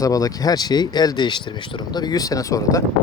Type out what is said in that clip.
Kasabadaki her şeyi el değiştirmiş durumda. Bir 100 sene sonra da.